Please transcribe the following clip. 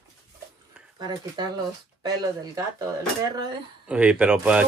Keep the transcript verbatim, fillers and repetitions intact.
Para quitar los pelos del gato, del perro, ¿eh? Sí, pero para